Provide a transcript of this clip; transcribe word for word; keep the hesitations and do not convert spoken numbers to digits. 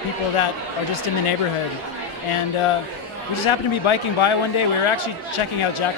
People that are just in the neighborhood. And uh, we just happened to be biking by one day. We were actually checking out Jack.